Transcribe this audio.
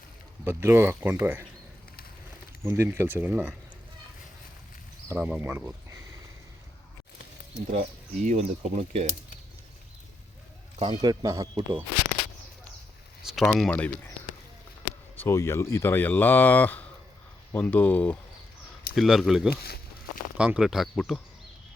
ಭದ್ರವಾಗಿ ಹಾಕ್ಕೊಂಡ್ರೆ ಮುಂದಿನ ಕೆಲಸಗಳನ್ನ ಆರಾಮಾಗಿ ಮಾಡ್ಬೋದು. ನಂತರ ಈ ಒಂದು ಕಬ್ಬಣಕ್ಕೆ ಕಾಂಕ್ರೀಟ್ನ ಹಾಕ್ಬಿಟ್ಟು ಸ್ಟ್ರಾಂಗ್ ಮಾಡಿದ್ದೀನಿ. ಸೊ ಈ ಥರ ಎಲ್ಲ ಒಂದು ಪಿಲ್ಲರ್ಗಳಿಗೂ ಕಾಂಕ್ರೀಟ್ ಹಾಕ್ಬಿಟ್ಟು.